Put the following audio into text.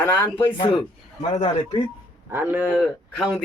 आणि आण पैसे. मला झालं पीठ. आणि खाऊन.